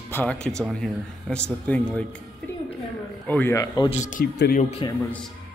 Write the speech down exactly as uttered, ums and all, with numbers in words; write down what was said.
Pockets on here. That's the thing, like. Video camera. Oh yeah, I would just keep video cameras.